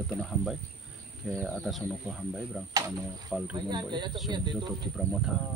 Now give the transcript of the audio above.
Jotono hambai khe ata songno hambai brang ano pal rimon bai chwng joto Tipra Motha.